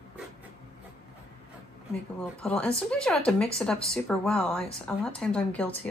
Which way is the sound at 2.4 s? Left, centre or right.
Centre.